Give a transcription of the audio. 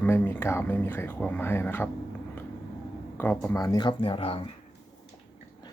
ไม่มีกาวไม่มีไขควงมาให้นะครับ ก็ประมาณนี้ครับแนวทาง